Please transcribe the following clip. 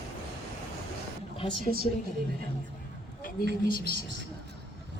다시 뵙기를 바랍니다. 안녕히 계십시오.